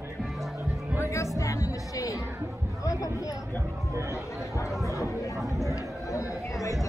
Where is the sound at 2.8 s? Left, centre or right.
Left.